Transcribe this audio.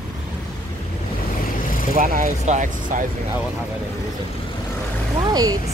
So when I start exercising, I won't have any reason. Why?